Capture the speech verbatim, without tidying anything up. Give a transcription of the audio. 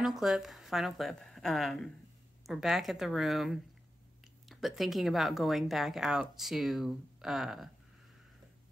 Final clip, final clip. Um, we're back at the room, but thinking about going back out to uh,